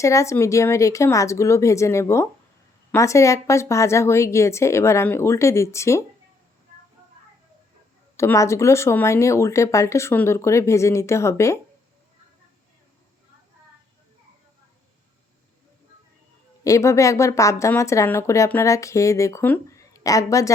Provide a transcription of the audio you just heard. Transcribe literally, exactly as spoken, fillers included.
আঁচ মিডিয়ামে রেখে মাছগুলো ভেজে নেব। মাছের এক পাশ ভাজা হয়ে গিয়েছে, এবার আমি উল্টে দিচ্ছি। তো মাছগুলো সময় নিয়ে উল্টে পাল্টে সুন্দর করে ভেজে নিতে হবে। এইভাবে একবার পাবদা মাছ রান্না করে আপনারা খেয়ে দেখুন। একবার।